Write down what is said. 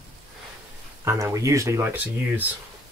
And then we usually like to use